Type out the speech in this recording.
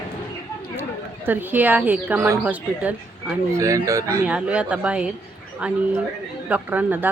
तर हे आहे कमांड हॉस्पिटल आणि आम्ही आलोय आता बाहेर आणि डॉक्टरांना.